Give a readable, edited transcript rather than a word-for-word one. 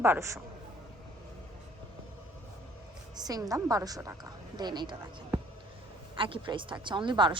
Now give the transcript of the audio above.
1200, same দাম 1200 টাকা। দেন এটা দেখেন, একই প্রাইস থাকছে, অনলি 1200।